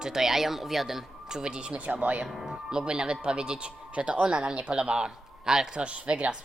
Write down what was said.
Czy to ja ją uwiodłem, czy uwodziliśmy się oboje? Mógłby nawet powiedzieć, że to ona na mnie polowała. Ale któż wygra?